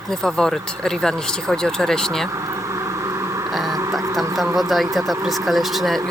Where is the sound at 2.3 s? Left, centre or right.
Right.